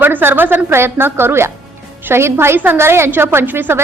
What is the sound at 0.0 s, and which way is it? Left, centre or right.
A woman's voice, right.